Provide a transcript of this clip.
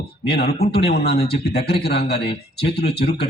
నేను అనుకుంటూనే ఉన్నానని చెప్పి దగ్గరికి రాగానే చేతిలో చెరుకు.